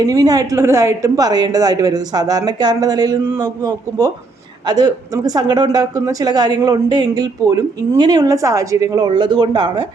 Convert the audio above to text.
ജെനുവിനായിട്ടുള്ളതായിട്ടും പറയേണ്ടതായിട്ട് വരുന്നത്. സാധാരണക്കാരന്റെ നിലയിൽ നിന്ന് നോക്കുമ്പോൾ അത് നമുക്ക് സങ്കടം ഉണ്ടാക്കുന്ന ചില കാര്യങ്ങളുണ്ട് എങ്കിൽ പോലും ഇങ്ങനെയുള്ള സാഹചര്യങ്ങൾ ഉള്ളത് കൊണ്ടാണ്.